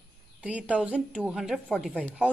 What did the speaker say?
3245. How